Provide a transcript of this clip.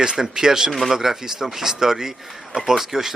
Jestem pierwszym monografistą w historii opolskiego.